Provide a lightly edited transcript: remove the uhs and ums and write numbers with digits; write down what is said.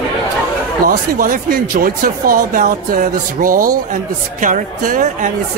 Lastly, what have you enjoyed so far about this role and this character? And is